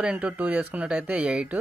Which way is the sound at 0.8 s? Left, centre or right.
Right.